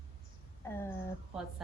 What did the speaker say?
ปลอดส